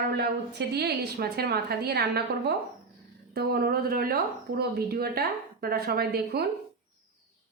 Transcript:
করলা উচ্ছে দিয়ে ইলিশ মাছের মাথা দিয়ে রান্না করব। তো অনুরোধ রইল পুরো ভিডিওটা আপনারা সবাই দেখুন।